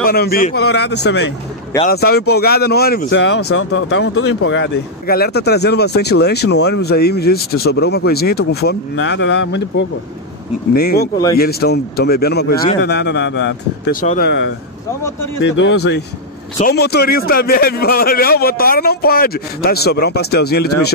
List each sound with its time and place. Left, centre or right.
0.0 s speech: left
14.0 s speech: left
15.4 s speech: left